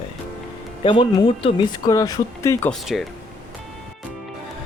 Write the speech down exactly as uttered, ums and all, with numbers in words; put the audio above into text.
এমন মুহূর্ত মিস করা সত্যিই কষ্টের।